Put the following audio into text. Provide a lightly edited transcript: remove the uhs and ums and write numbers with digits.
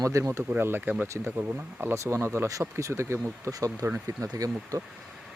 আমাদের মতো করে আল্লাহকে আমরা চিন্তা করব না। আল্লাহ সুবহানাহু ওয়া তাআলা সব কিছু থেকে মুক্ত, সব ধরনের ফিতনা থেকে মুক্ত।